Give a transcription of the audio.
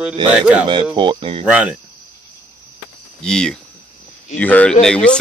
Yeah, Black out. Man, pork, nigga. Run it. Yeah. You heard it, nigga. We.